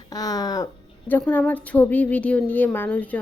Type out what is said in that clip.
যখন আমার ছবি ভিডিও নিয়ে মানুষজন।